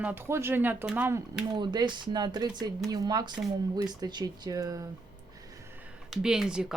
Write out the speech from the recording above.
Надходження, то нам, ну, десь на 30 днів максимум вистачить бензика.